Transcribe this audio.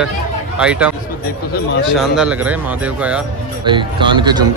Item. देखो से शानदार लग रहा है महादेव का यार। भाई कान के झुमके।